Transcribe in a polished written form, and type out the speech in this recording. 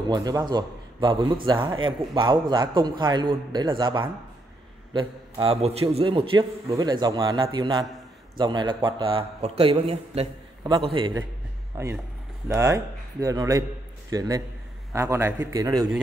Nguồn cho bác rồi. Và với mức giá em cũng báo giá công khai luôn, đấy là giá bán. Đây, 1,5 triệu một chiếc đối với lại dòng National. Dòng này là quạt cây bác nhé. Đây, các bác có thể đây, bác nhìn này. Đấy, đưa nó lên, chuyển lên. Con này thiết kế nó đều như nhau.